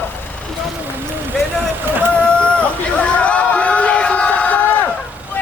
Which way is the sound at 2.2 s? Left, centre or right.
Centre.